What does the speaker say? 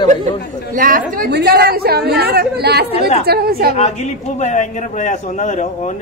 Last അഖിലിപ്പോ ഭയങ്കര പ്രയാസം. ഒന്നാ തരോ ഓൻ.